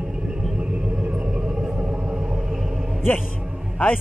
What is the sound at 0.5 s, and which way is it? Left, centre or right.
Rumble, right.